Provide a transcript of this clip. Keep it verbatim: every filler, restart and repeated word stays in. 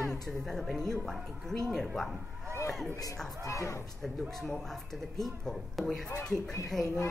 We need to develop a new one, a greener one, that looks after jobs, that looks more after the people. We have to keep campaigning.